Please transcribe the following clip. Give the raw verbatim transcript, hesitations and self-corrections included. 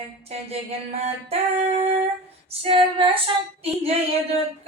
ஜெகன்மாதா சர்வசக்தி ஜெய துர்கா.